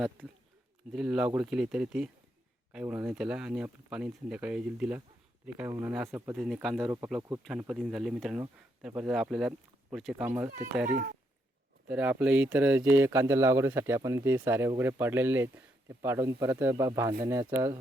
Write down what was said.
जरी लागवड केली तरी ती काही होणार नाही त्याला. आणि आपण पाणी संध्याकाळी जरी दिला तरी काय होणार नाही. अशा पद्धतीने कांदा रोप आपला खूप छान पद्धतीने झाले मित्रांनो. तर परत आपल्याला पुढचे कामं ते तयारी. तर आपलं इतर जे कांदा लागवडीसाठी आपण ते सारे वगैरे पाडलेले आहेत, ते पाडून परत बांधण्याचा.